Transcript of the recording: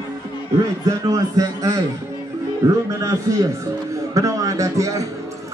Reds, you know, say, hey, room in a face. I don't want that here.